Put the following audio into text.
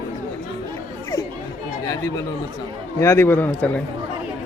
यादी बनवणं चालू. यादी बनवणं चालू आहे.